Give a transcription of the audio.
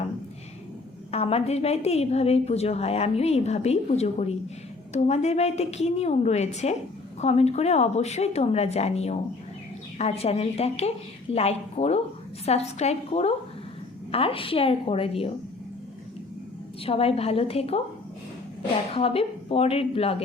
আমাদের বাড়িতে এইভাবেই পুজো হয়, আমিও এইভাবেই পুজো করি। তোমাদের বাড়িতে কী নিয়ম রয়েছে কমেন্ট করে অবশ্যই তোমরা জানিও। আর চ্যানেলটাকে লাইক করো, সাবস্ক্রাইব করো আর শেয়ার করে দিও। সবাই ভালো থেকো, দেখা হবে পরের ব্লগে।